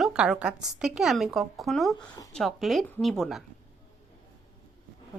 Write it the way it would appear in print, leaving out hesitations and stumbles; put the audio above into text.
কারো কাছ থেকে আমি কখনো চকলেট নিব না।